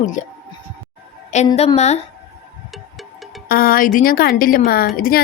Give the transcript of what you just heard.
ഇല്ല. എന്തമ്മ? ആ, ഇത് ഞാൻ കണ്ടില്ലമ്മ. ഇത് ഞാൻ.